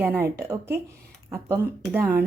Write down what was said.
ായിട്ട്. Okay, അപ്പം ഇതാണ്.